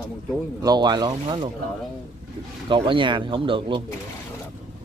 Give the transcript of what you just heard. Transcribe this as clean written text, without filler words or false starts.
Lo hoài lo không hết luôn. Cột ở nhà thì không được luôn.